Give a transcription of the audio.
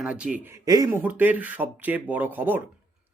ব্যানার্জি। এই মুহূর্তের সবচেয়ে বড় খবর।